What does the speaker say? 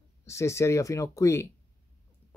Se si arriva fino a qui.